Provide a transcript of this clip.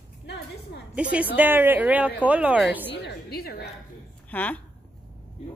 No, this one. This is the real colors. These are real. Huh?